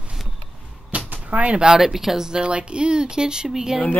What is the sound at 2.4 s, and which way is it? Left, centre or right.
Speech, right.